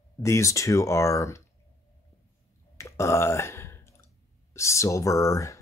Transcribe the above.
These two are silver.